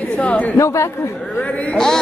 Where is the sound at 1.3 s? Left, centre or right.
Left.